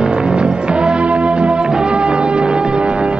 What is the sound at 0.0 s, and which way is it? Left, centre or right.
Music, right.